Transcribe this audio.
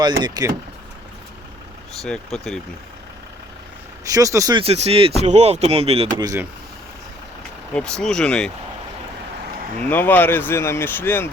Пальники. Все як потрібно. Що стосується цього автомобіля, друзі, обслужений. Нова резина Michelin.